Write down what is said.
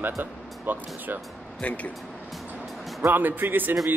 Mehta, welcome to the show. Thank you. Ram, in previous interviews,